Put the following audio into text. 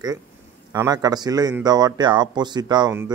ஆனால் கடைசியில் இந்த வாட்டி ஆப்போசிட்டாக வந்து.